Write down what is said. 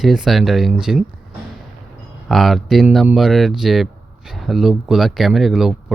3 cylinder engine. আর 3 নম্বরের যে লুপগুলা camera, এগুলো।